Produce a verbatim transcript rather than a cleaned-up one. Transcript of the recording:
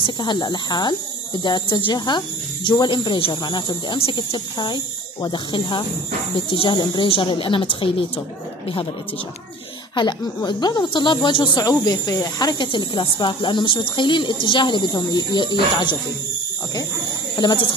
امسكها هلا لحال، بدي اتجهها جوا ال embrasure، معناته بدي امسك ال tip هاي وادخلها باتجاه ال embrasure اللي أنا متخيليته بهذا الاتجاه. هلا معظم الطلاب واجهوا صعوبة في حركة ال clasp ات لأنه مش متخيلين الاتجاه اللي بدهم يطعجوا فيه، okay؟ فلما.